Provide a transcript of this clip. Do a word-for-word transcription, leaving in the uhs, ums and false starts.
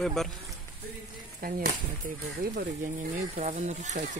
Выбор. Конечно, это его выбор, и я не имею права нарушать.